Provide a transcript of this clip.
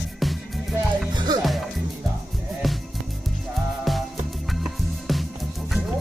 意外だよ、指がね。さあ。